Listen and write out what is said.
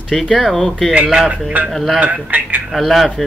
ठीक है, ओके, अल्लाह हाफिज़, अल्लाह हाफिज़, अल्लाह हाफिज़।